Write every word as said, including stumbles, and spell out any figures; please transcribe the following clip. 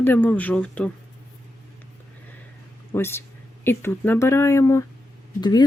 В жовту. Ось. І тут набираємо дві.